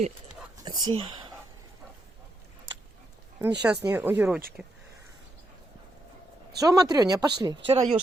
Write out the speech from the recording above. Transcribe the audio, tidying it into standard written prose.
Ці нещасні огірочки. Що, Матрёня, пошли. Вчора.